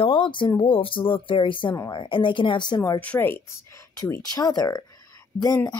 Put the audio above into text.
Dogs and wolves look very similar, and they can have similar traits to each other. Then